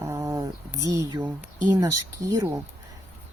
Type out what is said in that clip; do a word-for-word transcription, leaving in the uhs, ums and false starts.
дію і на шкіру.